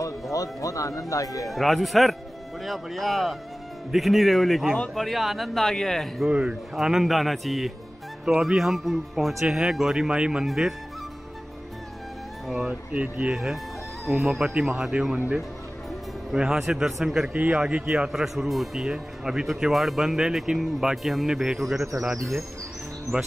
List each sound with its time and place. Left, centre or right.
0.0 s a man's voice: left
1.5 s speech: centre
9.9 s speech: centre
10.4 s speech: centre
12.6 s speech: right
13.3 s speech: centre
15.1 s speech: right
16.3 s speech: centre
17.3 s speech: right
17.8 s speech: centre
23.1 s speech: right